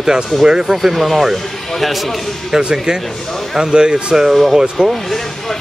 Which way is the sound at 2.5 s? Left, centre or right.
Centre.